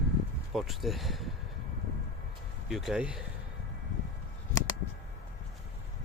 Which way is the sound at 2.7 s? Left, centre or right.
Centre.